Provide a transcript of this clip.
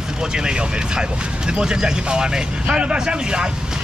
直播间的有没菜无？直播间才去包安呢。来两百香鱼来。